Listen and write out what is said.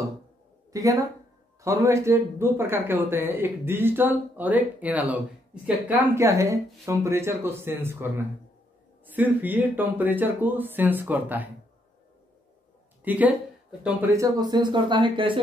ठीक है ना। थर्मोस्टेट दो प्रकार के होते हैं, एक डिजिटल और एक एनालॉग। इसका काम क्या है? टेम्परेचर को सेंस करना है। सिर्फ ये टेम्परेचर को सेंस करता है, ठीक है। तो टेम्परेचर को सेंस करता है, कैसे?